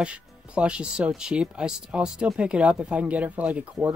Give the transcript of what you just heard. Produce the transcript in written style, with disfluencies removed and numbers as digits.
Plush is so cheap. I'll still pick it up if I can get it for like a quarter.